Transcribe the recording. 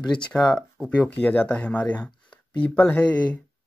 वृक्ष का उपयोग किया जाता है हमारे यहाँ। पीपल है ये।